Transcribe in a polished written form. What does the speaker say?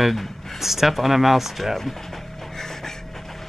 Step on a mouse trap.